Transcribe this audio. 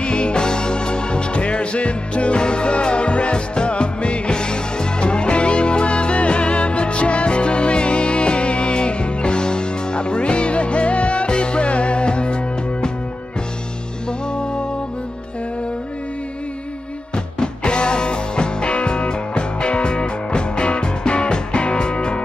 Which tears into the rest of me. Too deep within the chest of me, I breathe a heavy breath, momentary death.